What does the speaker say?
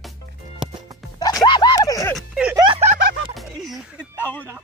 इतना बुरा।